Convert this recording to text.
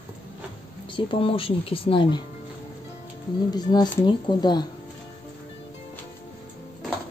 Все помощники с нами. Они без нас никуда.